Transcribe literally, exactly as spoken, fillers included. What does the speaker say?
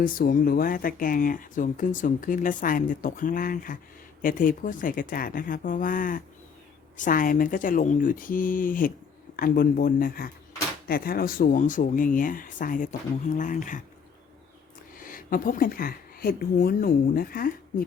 สวงหรือว่าตะแกรงอะสวงขึ้นสูงขึ้นแล้วทรายมันจะตกข้างล่างค่ะ อย่าเทพรวดใส่กระจาดนะคะ เพราะว่า ทรายมันก็จะลงอยู่ที่เห็ดอันบนๆนะคะ แต่ถ้าเราสวงสูงอย่างเงี้ยทรายจะตกลงข้างล่างค่ะ มาพบกันค่ะ เห็ดหูหนูนะคะมี